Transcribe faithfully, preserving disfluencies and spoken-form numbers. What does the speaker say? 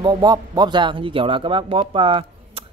Bóp bóp bóp ra như kiểu là các bác bóp uh,